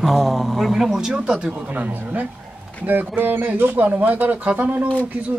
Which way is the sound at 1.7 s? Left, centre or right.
Right.